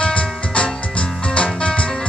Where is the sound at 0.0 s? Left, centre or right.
Left.